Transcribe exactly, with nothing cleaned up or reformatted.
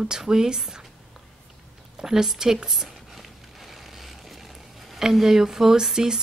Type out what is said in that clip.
With elastics and you fold this.